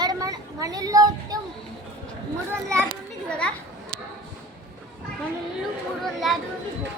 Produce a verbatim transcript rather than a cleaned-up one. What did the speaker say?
మన మన ఇల్లు వస్తే మూడు వందల యాభై ఉండేది కదా. మన ఇల్లు మూడు వందల యాభై ఉండేది.